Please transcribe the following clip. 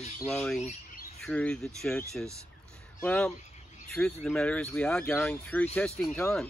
Blowing through the churches. Well, truth of the matter is we are going through testing times.